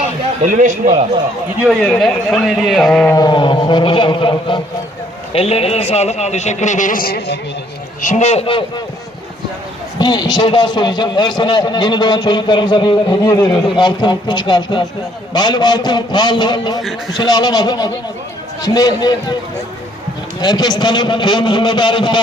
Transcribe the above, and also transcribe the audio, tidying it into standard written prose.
55 numara. Gidiyor yerine son hediye. Hocam, ellerinize sağlık. Teşekkür ederiz. Şimdi bir şey daha söyleyeceğim. Her sene yeni doğan çocuklarımıza bir hediye veriyorduk. Altın, küçük altın. Malum altın pahalı. Bu sene alamadık. Şimdi herkes tanır. Köyümüzün medarı.